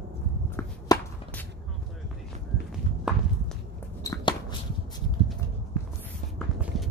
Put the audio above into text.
Can't play with these, man.